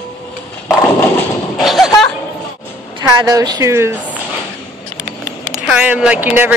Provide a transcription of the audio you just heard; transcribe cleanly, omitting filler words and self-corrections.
Tie those shoes. Tie them like you never